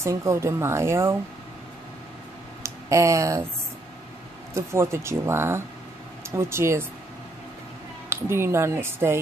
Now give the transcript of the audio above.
Cinco de Mayo as the 4th of July, which is the United States.